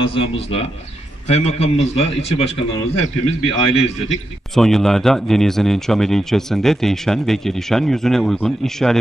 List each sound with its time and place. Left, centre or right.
0.0 s a man's voice: centre
4.6 s speech: centre